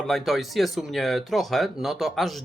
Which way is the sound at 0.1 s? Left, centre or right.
Centre.